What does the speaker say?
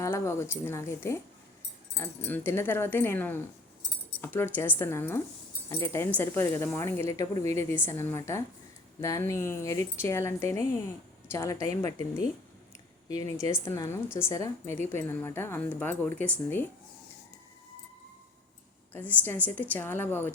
చాలా బాగా వచ్చింది నాకైతే. తిన్న తర్వాతే నేను అప్లోడ్ చేస్తున్నాను, అంటే టైం సరిపోదు కదా. మార్నింగ్ వెళ్ళేటప్పుడు వీడియో తీసాను అనమాట. దాన్ని ఎడిట్ చేయాలంటేనే చాలా టైం పట్టింది. ఈవినింగ్ చేస్తున్నాను. చూసారా, మెదిగిపోయిందనమాట, అంత బాగా ఉడికేసింది. కన్సిస్టెన్సీ అయితే చాలా బాగా.